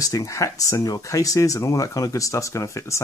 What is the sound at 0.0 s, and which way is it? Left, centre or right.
Speech, left.